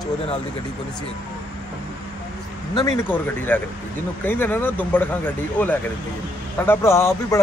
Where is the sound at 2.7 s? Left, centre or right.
Centre.